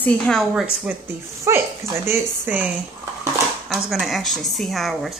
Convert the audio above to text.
See how it works with the foot, because I did say I was going to actually see how it works.